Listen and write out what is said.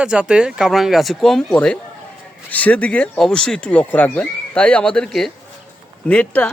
যাতে কামরাঙা গাছে কম পড়ে সেদিকে অবশ্যই একটু লক্ষ্য রাখবেন। তাই আমাদেরকে নেটটা।